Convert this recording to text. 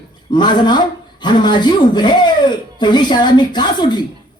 माझं नाव हनुमाजी उघडे. पहिली शाळा मी का सोडली?